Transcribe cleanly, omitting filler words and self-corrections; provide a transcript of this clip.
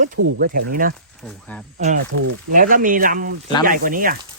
ก็ถูกเลยแถวนี้นะ ถูกครับ เออถูกแล้วถ้ามีลำที่ใหญ่กว่านี้อ่ะ